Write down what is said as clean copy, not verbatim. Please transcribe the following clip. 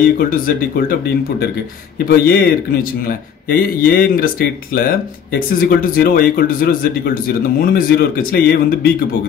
Equal to Z equal to அப்படி input இருக்குது. இப்போ ஏ இருக்குன்னு வச்சுங்களேன். ஏங்கிற ஸ்டேட்டில் X is equal to 0, Y equal to 0, Z equal to 0, இந்த மூணுமே ஜீரோ இருக்குச்சுல ஏ வந்து பிக்கு போகுது.